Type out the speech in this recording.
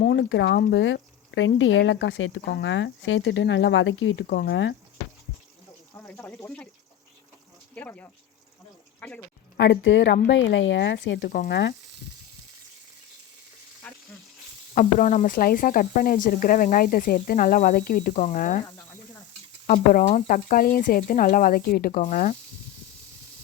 3 கிராம்பு, 2 ஏலக்காய் சேர்த்துக்கோங்க. சேர்த்துட்டு நல்லா வதக்கி விட்டுக்கோங்க. அடுத்து ரம்ப இலையை சேர்த்துக்கோங்க. அப்புறம் நம்ம ஸ்லைஸாக கட் பண்ணி வச்சுருக்கிற வெங்காயத்தை சேர்த்து நல்லா வதக்கி விட்டுக்கோங்க. அப்புறம் தக்காளியும் சேர்த்து நல்லா வதக்கி விட்டுக்கோங்க.